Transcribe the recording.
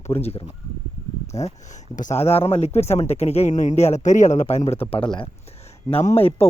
புரிஞ்சுக்கிறணும். இப்போ சாதாரணமாக liquid semen டெக்னிக்கே இன்னும் இந்தியாவில் பெரிய அளவில் பயன்படுத்தப்படலை. நம்ம இப்போ